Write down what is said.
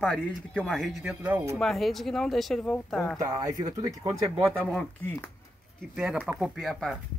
Parede que tem uma rede dentro da outra. Uma rede que não deixa ele voltar. Voltar. Aí fica tudo aqui. Quando você bota a mão aqui, que pega pra copiar, pra